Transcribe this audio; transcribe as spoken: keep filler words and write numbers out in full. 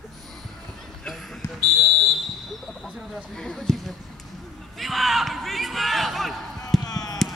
Podchodzimy.